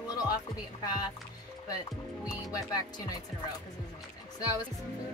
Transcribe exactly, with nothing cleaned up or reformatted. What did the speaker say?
A little off the beaten path, but we went back two nights in a row because it was amazing. So that was some food.